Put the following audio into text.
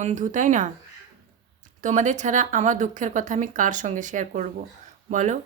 বন্ধু, তাই না? তোমাদের ছাড়া আমার দুঃখের কথা আমি কার সঙ্গে শেয়ার করব বলো?